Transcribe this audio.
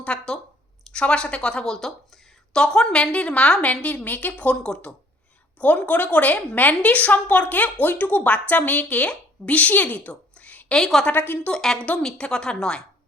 থাকতো, সবার সাথে কথা বলতো। তখন ম্যান্ডির মা ম্যান্ডির মেয়েকে ফোন করতো। ফোন করে করে ম্যান্ডির সম্পর্কে ওইটুকু বাচ্চা মেয়েকে বিষিয়ে দিত। এই কথাটা কিন্তু একদম মিথ্যে কথা নয়।